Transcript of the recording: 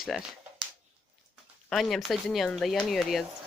Annem sacın yanında yanıyor yazık.